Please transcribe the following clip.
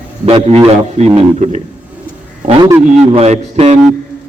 That we are free men today. On the eve, I extend